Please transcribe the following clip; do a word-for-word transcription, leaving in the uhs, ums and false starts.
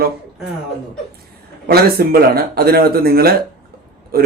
ആ, വന്നു. വളരെ സിമ്പിളാണ്. അതിനകത്ത് നിങ്ങൾ.